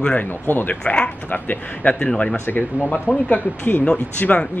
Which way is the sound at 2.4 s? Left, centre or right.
Left.